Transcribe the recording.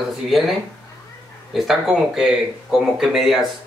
Así viene. Están como que medias.